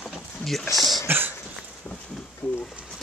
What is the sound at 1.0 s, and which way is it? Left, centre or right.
Cough, right.